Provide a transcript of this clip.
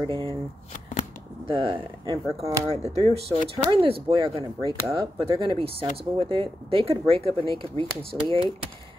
The Emperor card, the Three of Swords. Her and this boy are going to break up, but they're going to be sensible with it. They could break up and they could reconciliate.